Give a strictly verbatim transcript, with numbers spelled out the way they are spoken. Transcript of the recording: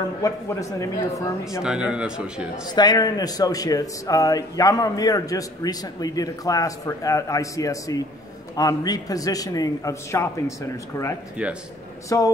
What, what is the name of your firm? Steiner and Associates. Steiner and Associates. Uh, Jaromir just recently did a class for at I C S C on repositioning of shopping centers, correct? Yes. So.